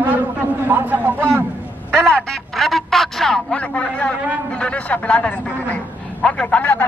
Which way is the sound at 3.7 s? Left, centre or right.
Centre.